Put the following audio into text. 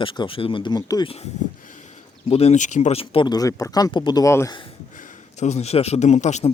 Я ж казав, що я думаю, демонтують. Будиночки, бачу, поруч вже і паркан побудували. Це означає, що демонтаж на